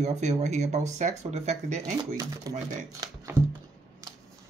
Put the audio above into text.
I feel right here about sex or the fact that they're angry, something like that.